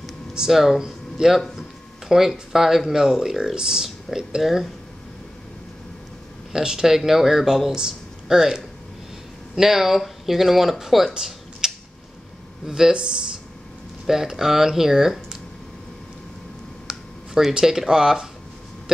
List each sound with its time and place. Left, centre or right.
0.5 s speech: centre
6.5 s speech: centre
11.1 s a sound: centre
12.6 s speech: centre
16.8 s speech: centre